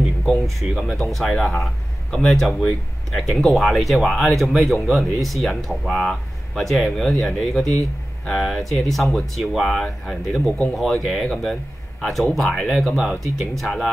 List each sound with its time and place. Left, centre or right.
0.2 s speech: centre